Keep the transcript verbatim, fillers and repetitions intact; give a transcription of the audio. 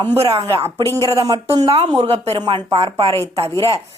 நம்புறாங்க அப்படிங்கிறத மட்டும்தான் முருகப்பெருமான் பார்ப்பாரே தவிர.